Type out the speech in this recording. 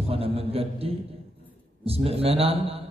ዝኾነ መንገዲ ምስ ምእመናን።